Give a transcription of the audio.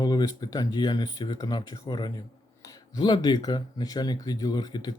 Голови з питань діяльності виконавчих органів, Владика, начальник відділу архітектури.